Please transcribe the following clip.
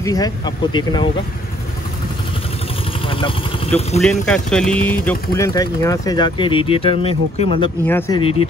भी है, आपको देखना होगा। मतलब जो कूलेंट का एक्चुअली जो कूलेंट है यहाँ से जाके रेडिएटर में होके, मतलब यहाँ से रेडिएटर।